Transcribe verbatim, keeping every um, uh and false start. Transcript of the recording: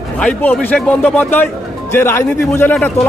ভাইপো অভিষেক বন্দ্যোপাধ্যায় যে রাজনীতি বোঝে না, একটা তোলা।